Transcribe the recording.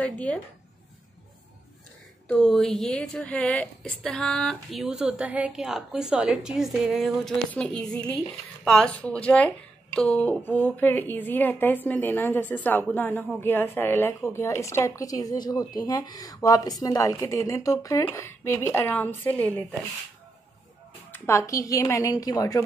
कर दिया। तो ये जो है इस तरह यूज़ होता है कि आप कोई सॉलिड चीज़ दे रहे हो जो इसमें इजीली पास हो जाए तो वो फिर इजी रहता है इसमें देना। जैसे साबूदाना हो गया, सेरेलैक हो गया, इस टाइप की चीज़ें जो होती हैं वो आप इसमें डाल के दे दें तो फिर बेबी आराम से ले लेता है। बाकी ये मैंने इनकी वाटर।